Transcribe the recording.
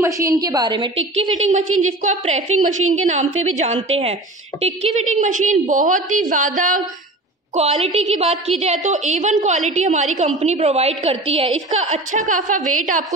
Machine के बारे में। टिक्की फिटिंग मशीन जिसको आप प्रेसिंग मशीन के नाम से भी जानते हैं। टिक्की फिटिंग मशीन बहुत ही ज़्यादा क्वालिटी की बात की जाए तो A1 quality हमारी कंपनी प्रोवाइड करती है। इसका अच्छा खासा वेट आपको